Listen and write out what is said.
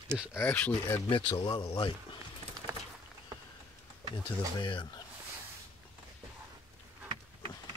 This actually admits a lot of light into the van.